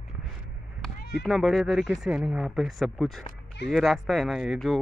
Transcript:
इतना बढ़िया तरीके से है ना यहाँ पे सब कुछ। ये रास्ता है ना, ये जो।